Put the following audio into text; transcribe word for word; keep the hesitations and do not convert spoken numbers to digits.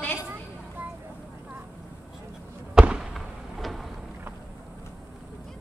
です。